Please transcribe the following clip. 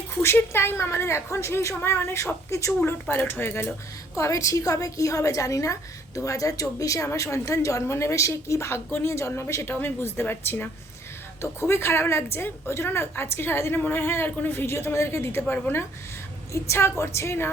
খুশির টাইম আমাদের এখন, সেই সময় মানে সব কিছু উলট পালট হয়ে গেল। কবে ঠিক হবে কি হবে জানি না। 2024-এ আমার সন্তান জন্ম নেবে, সে কী ভাগ্য নিয়ে জন্মাবে সেটাও আমি বুঝতে পারছি না। তো খুবই খারাপ লাগছে। ওই জন্য না আজকে সারাদিনে মনে হয় আর কোনো ভিডিও তোমাদেরকে দিতে পারবো না, ইচ্ছা করছেই না।